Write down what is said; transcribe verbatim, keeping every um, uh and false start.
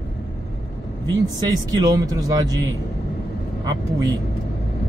vinte e seis quilômetros lá de Apuí.